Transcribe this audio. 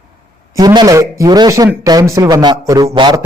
ഇന്നലെ യുറേഷ്യൻ ടൈംസിൽ വന്ന ഒരു വാർത്ത.